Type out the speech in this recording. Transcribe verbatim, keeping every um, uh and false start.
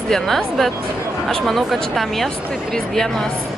Dienas, bet aš manau, kad šitam miestui trys dienos.